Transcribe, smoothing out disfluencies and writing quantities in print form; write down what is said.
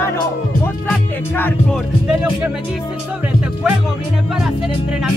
Mostrate hardcore de lo que me dices sobre este juego. Viene para hacer entrenamiento.